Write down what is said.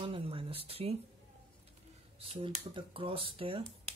1 and minus 3. So we'll put a cross there.